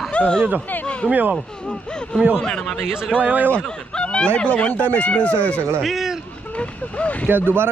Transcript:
हा, ये जाओ. तुम्ही येवा, तुम्ही येवा. मॅडम, आता हे सगळं येवा, येवा, येवा. लाईफला one time experience आहे सगळं. क्या दोबारा.